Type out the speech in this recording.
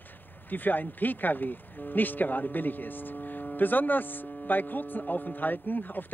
Die für einen Pkw nicht gerade billig ist. Besonders bei kurzen Aufenthalten auf